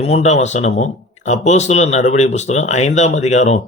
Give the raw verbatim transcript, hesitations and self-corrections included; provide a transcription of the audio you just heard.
மூன்றாம் வசனமும் அப்போஸ்தலர் நடவடிக்கை புஸ்தகம் ஐந்தாம் அதிகாரம்.